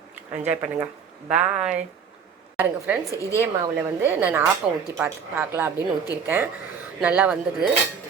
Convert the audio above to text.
Enjoy பண்ணுங்கள். பாய். பாருங்கள் friends, இதே மாவில் வந்து நான் ஆப்பம் ஊற்றி பார்க்கலாம் அப்படின்னு ஊற்றிருக்கேன். நல்லா வந்துடுது.